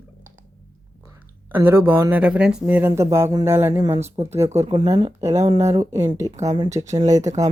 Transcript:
అందరూ బాగున్నారా ఫ్రెండ్స్? మీరంతా బాగుండాలని మనస్ఫూర్తిగా కోరుకుంటున్నాను. ఎలా ఉన్నారు ఏంటి కామెంట్ సెక్షన్లో అయితే.